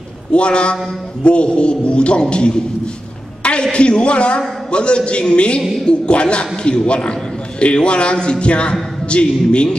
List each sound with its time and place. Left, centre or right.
0.3 s a man's voice: left
3.7 s a man's voice: left